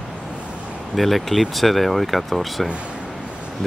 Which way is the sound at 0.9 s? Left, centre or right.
Centre.